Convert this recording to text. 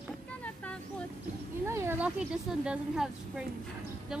Ba't ka natakot? You know, you're lucky this one doesn't have springs. The